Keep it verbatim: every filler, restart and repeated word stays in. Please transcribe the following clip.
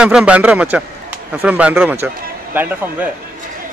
I'm from Bandra, Macha. I'm from Bandra, Macha. Bandra from where?